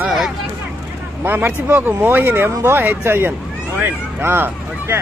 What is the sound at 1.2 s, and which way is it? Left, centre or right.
Speech, right.